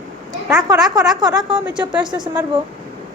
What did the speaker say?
রাখো রাখো রাখো রাখো, আমি চোপে আসতেছে, মারবো।